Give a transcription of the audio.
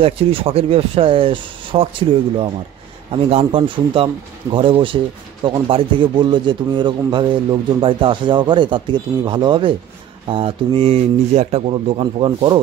Actually শখের ব্যবসা, শখ ছিল এগুলো আমার। আমি গান ফান শুনতাম ঘরে বসে। তখন বাড়ি থেকে বললো যে তুমি এরকমভাবে লোকজন বাড়িতে আসা যাওয়া করে, তার থেকে তুমি ভালো হবে তুমি নিজে একটা কোনো দোকান ফোকান করো।